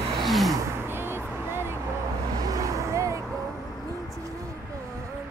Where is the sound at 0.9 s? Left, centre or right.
Right.